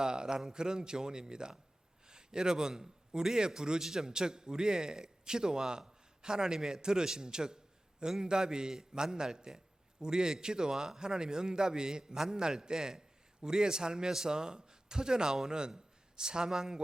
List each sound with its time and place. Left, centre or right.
0.0 s a man's voice: centre